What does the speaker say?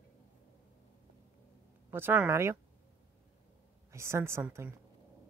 What's wrong, Matteo? I sense something.